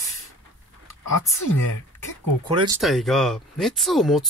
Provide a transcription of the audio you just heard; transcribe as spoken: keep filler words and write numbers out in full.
熱いね。結構これ自体が熱を持つ。